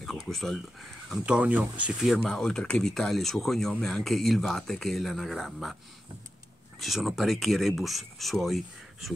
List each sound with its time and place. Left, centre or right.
0.0 s speech: centre
6.8 s speech: centre